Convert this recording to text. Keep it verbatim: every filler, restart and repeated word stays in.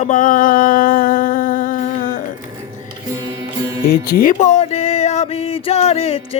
আমার। এ জীবনে আমি যারে।